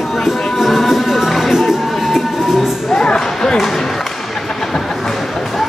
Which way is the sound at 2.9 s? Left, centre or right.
Left.